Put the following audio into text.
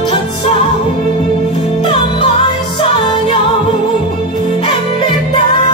Thật sao ta mãi xa nhau, em biết.